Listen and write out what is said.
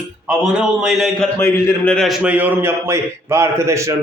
Abone olmayı, like atmayı, bildirimleri açmayı, yorum yapmayı ve arkadaşlarınıza